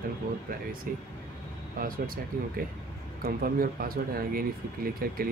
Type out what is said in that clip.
For privacy, password setting. Okay, confirm your password, and again if you click here, clear.